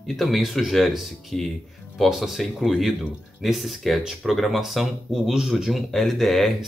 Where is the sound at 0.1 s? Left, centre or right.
Centre.